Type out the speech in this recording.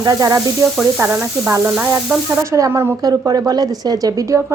আমরা যারা ভিডিও করি তারা নাকি ভালো না। একদম সরাসরি আমার মুখের উপরে বলে দিছে যে ভিডিও।